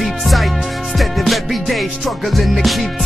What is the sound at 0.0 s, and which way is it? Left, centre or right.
Music, centre.